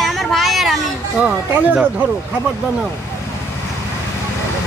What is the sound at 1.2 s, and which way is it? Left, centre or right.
Speech, centre.